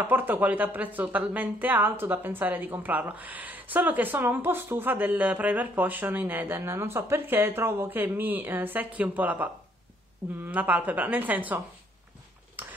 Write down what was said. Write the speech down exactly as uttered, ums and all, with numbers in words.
Rapporto qualità-prezzo talmente alto da pensare di comprarlo. Solo che sono un po' stufa del Primer Potion in Eden, non so perché, trovo che mi eh, secchi un po' la, pa- la palpebra, nel senso.